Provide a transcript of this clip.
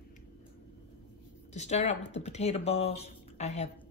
To start out with the potato balls, I have